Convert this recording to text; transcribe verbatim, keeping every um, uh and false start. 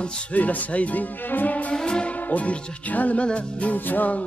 Söyləsəydi, o bircə kəlmənə min can.